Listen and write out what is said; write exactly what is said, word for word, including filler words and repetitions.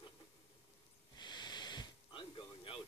I'm going out.